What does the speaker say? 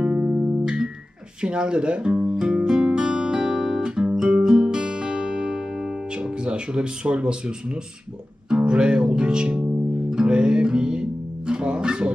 Finalde de çok güzel. Şurada bir sol basıyorsunuz. Bu re olduğu için re, mi, fa, sol.